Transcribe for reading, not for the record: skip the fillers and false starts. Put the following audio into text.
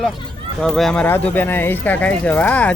તો ભાઈ અમારા રાધુબેન હિંચકા ખાય છે. વાહ.